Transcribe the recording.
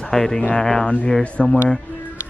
Hiding around here somewhere.